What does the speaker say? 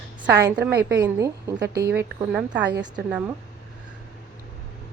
సాయంత్రం అయిపోయింది, ఇంకా టీ పెట్టుకున్నాం, తాగేస్తున్నాము.